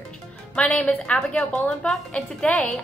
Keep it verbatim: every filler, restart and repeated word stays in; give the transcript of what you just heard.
My name is Abigail Bollenbach, and today